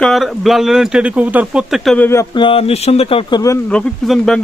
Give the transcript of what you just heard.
Blood লাইনের teddy কবুতর প্রত্যেকটা বেবি আপনারা নিঃসন্দেহে কালেক্ট করবেন রফিক পিজন ব্র্যান্ড।